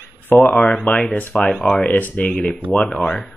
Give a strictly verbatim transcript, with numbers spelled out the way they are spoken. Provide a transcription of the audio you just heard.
four r minus five r is negative one r.